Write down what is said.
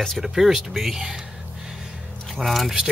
It appears to be. What I understand.